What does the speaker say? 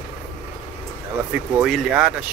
Ela ficou ilhada.